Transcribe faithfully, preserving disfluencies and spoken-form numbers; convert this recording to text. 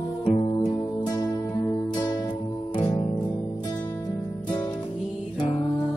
(no speech)